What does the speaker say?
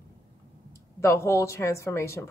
The whole transformation